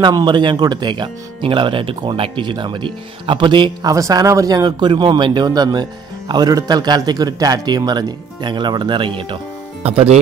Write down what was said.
Number ഞാൻ കൊടുത്തേക്കാം, നിങ്ങൾ അവരായിട്ട് കോൺടാക്ട് ചെയ്താൽ മതി. അപ്പോൾ ദേ അവസാനം അവർ ഞങ്ങൾക്കൊരു മൊമെൻറ്റവും തന്ന് അവരോട് തൽക്കാലത്തേക്കൊരു ടാറ്റയും പറഞ്ഞ് ഞങ്ങൾ അവിടെ നിന്ന് ഇറങ്ങി കേട്ടോ. അപ്പോൾ ദേ.